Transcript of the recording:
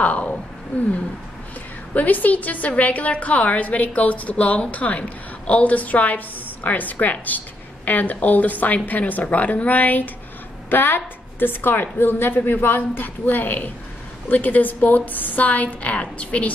When we see just a regular cars, when it goes a long time, all the stripes are scratched and all the side panels are rotten, right? But the SCART will never be rotten that way. Look at this both side edge finish.